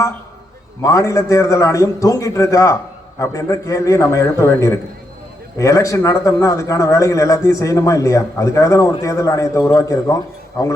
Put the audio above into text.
மாநில தேர்தல் ஆணையம் தூங்கிட்டு இருக்கா அப்படின்ற கேள்வியை நம்ம எழுப்ப வேண்டியிருக்கு. எலெக்ஷன் நடத்தணும்னா அதுக்கான வேலைகள் எல்லாத்தையும் செய்யணுமா இல்லையா? அதுக்காக தான் ஒரு தேர்தல் ஆணையத்தை உருவாக்கியிருக்கோம். அவங்க.